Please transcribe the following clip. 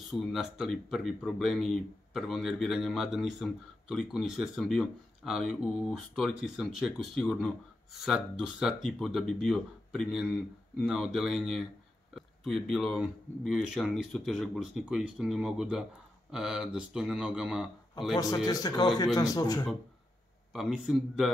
Su nastali prvi problemi, prvo nerviranje, mada nisam toliko ni svestan bio, ali u stolici sam čekao sigurno sat do sat i po da bi bio primljen na odelenje. Tu je bio još jedan isto težak bolesnik koji isto nije mogao da stoji na nogama. A poslati ste kao hitan slučaj? Pa mislim da